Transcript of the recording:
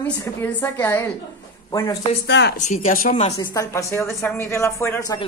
Mí se piensa que a él. Bueno, esto está, si te asomas, está el Paseo de San Miguel afuera, o sea que